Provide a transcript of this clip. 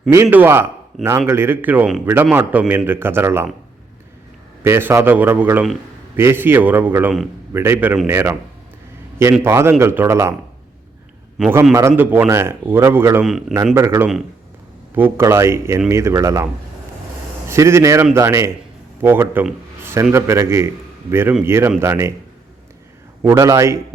மீண்டு வா, நாங்கள் இருக்கிறோம், விடமாட்டோம் என்று கதறலாம். பேசாத உறவுகளும் பேசிய உறவுகளும் விடைபெறும் நேரம் என் பாதங்கள் தொடலாம். முகம் மறந்து போன உறவுகளும் நண்பர்களும் பூக்களாய் என் மீது விழலாம். சிறிது நேரம்தானே, போகட்டும், சென்ற பிறகு வெறும் ஈரம்தானே. உடலாய்.